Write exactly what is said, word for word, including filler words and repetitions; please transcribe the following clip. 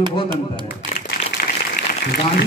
में बहुत अंतर है। गांधी।